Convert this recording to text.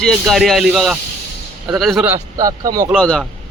एक गाडी आली बघा. आता कधी रस्ता अख्खा मोकला होता.